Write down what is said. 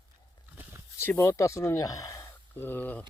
집 어디다 쓰느냐? 그.